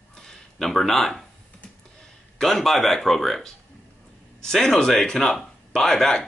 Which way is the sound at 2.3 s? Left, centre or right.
Centre.